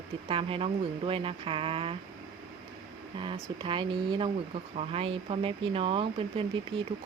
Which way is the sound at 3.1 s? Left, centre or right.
Right.